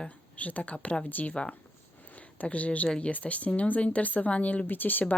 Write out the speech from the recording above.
że taka prawdziwa. Także jeżeli jesteście nią zainteresowani, lubicie się